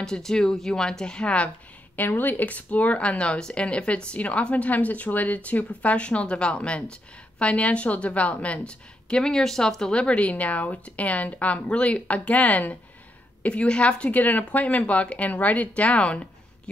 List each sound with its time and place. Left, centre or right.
0.0 s speech: centre
2.0 s speech: left; by 10.0 s centre
10.0 s speech: left
14.1 s speech: left